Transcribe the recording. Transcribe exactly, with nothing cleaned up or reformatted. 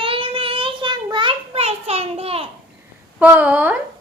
मेरे शाक बहुत पसंद है. पण.